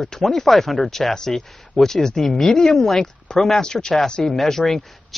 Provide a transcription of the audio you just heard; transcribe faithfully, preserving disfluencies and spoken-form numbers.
twenty-five hundred chassis, which is the medium length ProMaster chassis measuring